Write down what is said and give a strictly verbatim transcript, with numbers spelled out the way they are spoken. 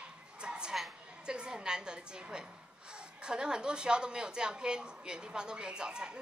早餐，这个是很难得的机会。可能很多学校都没有这样，偏远地方都没有早餐。